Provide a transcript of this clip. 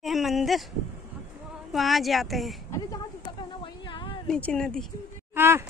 ये मंदिर, वहाँ जाते हैं। अरे जहाँ जूता पहना वहीं यार, नीचे नदी। हाँ।